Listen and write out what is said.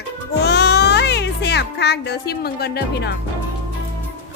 โอ้ยแซ่บคักเดี๋ยวซิมมึงก่อนเด้อพี่น้อง